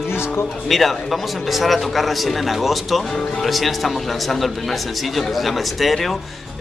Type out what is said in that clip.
Disco? Mira, vamos a empezar a tocar recién en agosto. Recién estamos lanzando el primer sencillo que se llama Estéreo.